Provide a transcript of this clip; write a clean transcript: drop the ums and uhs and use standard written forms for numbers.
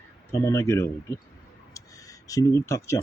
Tam ona göre oldu. Şimdi bunu takacağım.